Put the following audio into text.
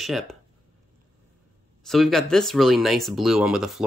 Ship. So we've got this really nice blue one with a